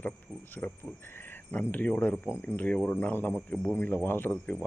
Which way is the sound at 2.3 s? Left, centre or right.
Left.